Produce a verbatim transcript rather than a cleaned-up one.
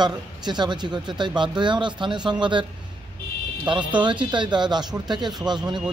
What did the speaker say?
আর চেঁচামেচি করছে, তাই বাধ্য হয়ে আমরা স্থানীয় সংবাদের দ্বারস্থ হয়েছি। তাই দাসপুর থেকে সুভাষমণি।